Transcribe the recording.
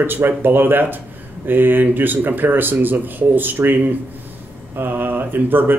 Right below that, and do some comparisons of whole stream invertebrate.